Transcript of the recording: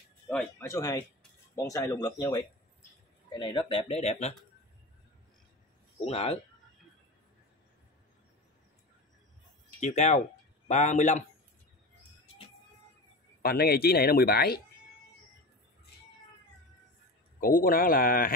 Rồi mã số 2 bonsai lùng lực nha quý vị. Cây này rất đẹp, đế đẹp nữa, củ nở. Chiều cao 35, hoành nó ngay chí này nó 17, củ của nó là.